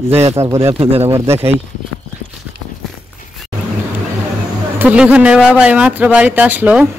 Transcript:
যাই তারপরে আপনাদের আবার দেখাই। তো লিখনের বাবা মাত্র বাড়িতে আসলো।